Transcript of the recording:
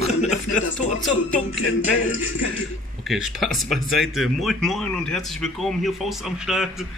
Öffnet das Tor zur dunklen Welt. Okay, Spaß beiseite. Moin moin und herzlich willkommen hier Faust am Start.